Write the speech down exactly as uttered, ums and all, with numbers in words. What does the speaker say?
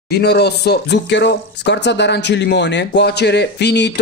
Vino rosso, zucchero, scorza d'arancia e limone, cuocere, finito.